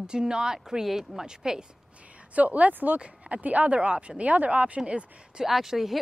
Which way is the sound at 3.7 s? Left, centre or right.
Right.